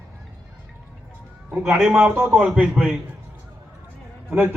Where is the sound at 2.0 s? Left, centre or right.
Right.